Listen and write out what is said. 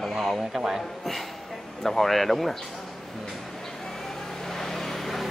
Đồng hồ nha các bạn. Đồng hồ này là đúng nè. Ừ.